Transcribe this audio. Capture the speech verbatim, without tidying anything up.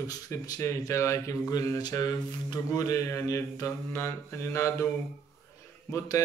Subskrypcje i te lajki w górę leciały do góry, a nie, do, na, a nie na dół, bo te.